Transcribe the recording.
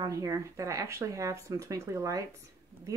Here that I actually have some twinkly lights.